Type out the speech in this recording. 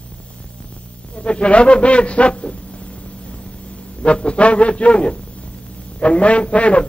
If it should ever be accepted that the Soviet Union can maintain a